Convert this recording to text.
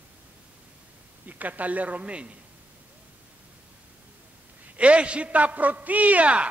Η καταλερωμένη. Έχει τα πρωτεία.